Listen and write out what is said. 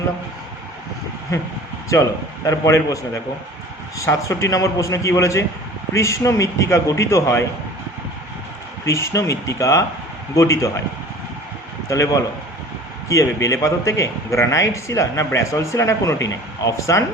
চলো তারপরের প্রশ্ন দেখো, 67 নম্বর প্রশ্ন কি বলেছে? কৃষ্ণ মৃত্তিকা গঠিত হয়, কৃষ্ণ মৃত্তিকা গঠিত হয়, তাহলে বলো কী হবে? বেলে পাথর থেকে, গ্রানাইট শিলা, না ব্যাসল্ট শিলা, না কোনোটি নেই? অপশান।